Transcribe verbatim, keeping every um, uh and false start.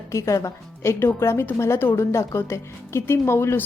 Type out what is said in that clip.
नक्की कळवा. एक ढोकळा मी तुम्हाला तोडून दाखवते, किती मऊ.